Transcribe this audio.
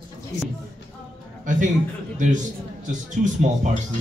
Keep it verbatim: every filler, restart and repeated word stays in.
I think there's just two small parts.